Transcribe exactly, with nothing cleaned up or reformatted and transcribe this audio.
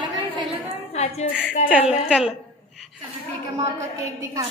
चलो चलो चलो ठीक है, मैं आपका केक दिखा।